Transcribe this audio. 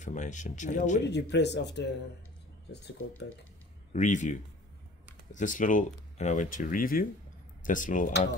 Information changing. Yeah, what did you press after, just to go back? Review. This little, and I went to review, this little icon.